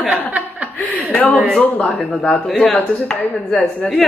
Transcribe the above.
Nee, of op zondag inderdaad. Op zondag tussen 5 en 6. Net.